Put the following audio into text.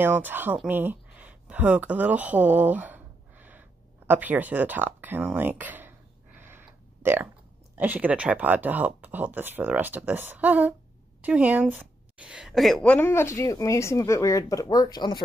To help me poke a little hole up here through the top, kind of like there. I should get a tripod to help hold this for the rest of this. Haha, two hands. Okay, what I'm about to do may seem a bit weird, but it worked on the